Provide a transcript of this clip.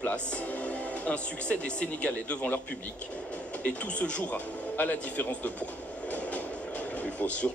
Place, un succès des Sénégalais devant leur public, et tout se jouera à la différence de points. Il faut surtout.